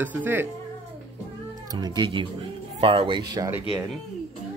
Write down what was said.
This is it. I'm gonna give you far away shot again.